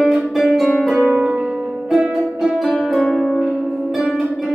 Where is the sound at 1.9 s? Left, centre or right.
Centre.